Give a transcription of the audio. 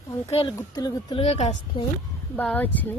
వంకాయలు గుత్తులు గుత్తులుగా కాస్తున్నాయి, బాగా వచ్చినాయి.